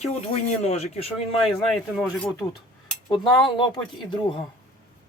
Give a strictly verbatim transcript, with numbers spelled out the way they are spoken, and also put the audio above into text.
Ті двойні ножики, що він має, знаєте, ножик отут. Одна лопать і друга.